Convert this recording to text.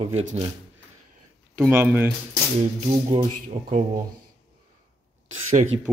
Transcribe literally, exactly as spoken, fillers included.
Powiedzmy, tu mamy długość około trzy i pół.